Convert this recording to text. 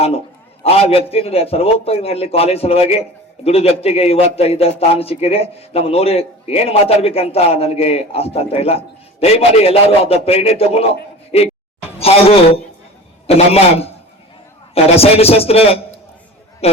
ನಾನು ಆ ವ್ಯಕ್ತಿ ಸರ್ವೋಪರಿನಲ್ಲಿ ಕಾಲೇಜ್ ಸಲುವಾಗಿ ದುಡಿದ ವ್ಯಕ್ತಿಗೆ ಇವತ್ತ ಇದ ಸ್ಥಾನ ಸಿಕ್ಕಿದೆ. ನಮ್ಮ ನೋಡಿ ಏನ್ ಮಾತಾಡ್ಬೇಕಂತ ನನಗೆ ಆಸ್ತ ಆಗ್ತಾ ಇಲ್ಲ. ದಯಮಾಡಿ ಎಲ್ಲಾರು ಅದ ಪ್ರೇರಣೆ ತಗೊಂಡು ಈ ಹಾಗೂ ನಮ್ಮ ರಸಾಯನಶಾಸ್ತ್ರ.